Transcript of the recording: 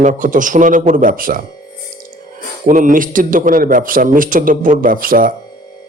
নক্ষত্র, সোনার ওপর ব্যবসা, কোনো মিষ্টির দোকানের ব্যবসা, মিষ্টদ্রব্যর ব্যবসা।